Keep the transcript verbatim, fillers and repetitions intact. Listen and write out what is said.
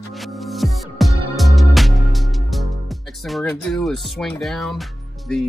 Next thing we're gonna do is swing down the